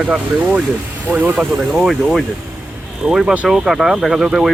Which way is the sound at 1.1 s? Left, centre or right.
Right.